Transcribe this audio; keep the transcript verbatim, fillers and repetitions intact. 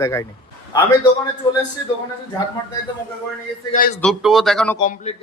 দেখাইনি। আমি দোকানে চলে এসেছি, দোকানে এসে ঝাটমাট একদম ওকে করে নিয়ে এসেছি গাইস। ধূপ টুপও দেখানো কমপ্লিট।